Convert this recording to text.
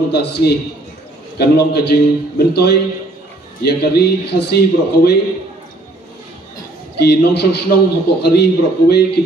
Ta sngi kan long ka jing mentoi ya kari khasi brok kawe ki nong song snong hapok kari brok kawe ki.